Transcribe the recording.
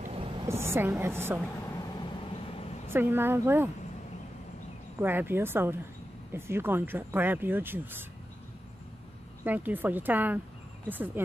It's the same as a soda. So you might as well grab your soda if you're going to grab your juice. Thank you for your time. This is